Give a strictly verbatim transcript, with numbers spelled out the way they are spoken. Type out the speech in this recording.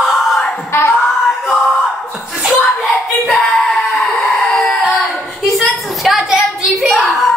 Subscribe to M D P! He said subscribe to M D P.